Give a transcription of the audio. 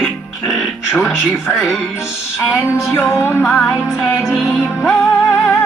Little Choochie face. And you're my teddy bear.